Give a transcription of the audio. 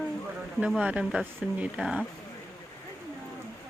너무 아름답습니다.